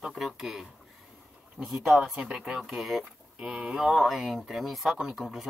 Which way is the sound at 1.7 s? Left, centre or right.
Centre.